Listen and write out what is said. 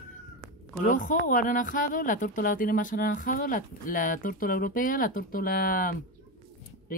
Rojo o anaranjado, la tórtola lo tiene más anaranjado, la tórtola europea, la tórtola.